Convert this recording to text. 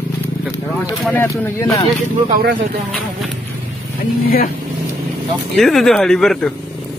Masuk mana atuh nu ieu na? Iya, kita dulu ka urang saya teh urang. Anjing ya. Itu tuh Haliber tuh.